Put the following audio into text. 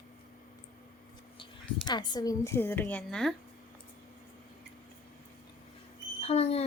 อัศวินถือเหรียญนะ พลังงาน